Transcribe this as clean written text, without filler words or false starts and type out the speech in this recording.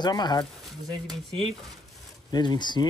Amarrado. 225. 225.